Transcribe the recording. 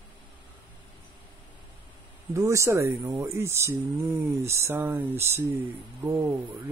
どうしたらいいの？ 1、2、3、4、5、